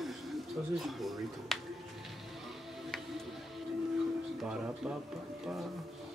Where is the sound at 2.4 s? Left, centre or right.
Centre.